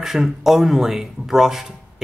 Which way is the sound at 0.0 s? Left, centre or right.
Centre.